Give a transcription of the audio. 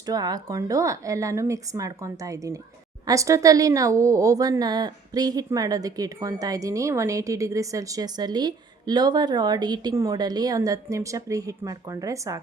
ಹಾಕ್ಕೊಂಡು ಎಲ್ಲನೂ ಮಿಕ್ಸ್ ಮಾಡ್ಕೊತಾ ಇದ್ದೀನಿ. ಅಷ್ಟೊತ್ತಲ್ಲಿ ನಾವು ಓವನ್ನ ಪ್ರೀ ಹೀಟ್ ಮಾಡೋದಕ್ಕೆ ಇಟ್ಕೊತಾ ಇದ್ದೀನಿ. 180 ಡಿಗ್ರಿ ಸೆಲ್ಸಿಯಸಲ್ಲಿ lower rod heating ಮೋಡಲ್ಲಿ ಒಂದು 10 ನಿಮಿಷ ಪ್ರೀ ಹೀಟ್ ಮಾಡಿಕೊಂಡ್ರೆ ಸಾಕು.